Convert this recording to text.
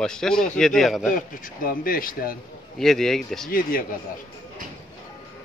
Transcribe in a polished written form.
Başlar. 7'ye Burası 4, kadar. 4.30'dan 5'ten 7'ye gider. 7'ye kadar.